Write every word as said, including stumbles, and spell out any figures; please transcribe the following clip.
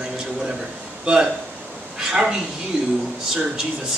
language or whatever. But how do you serve Jesus?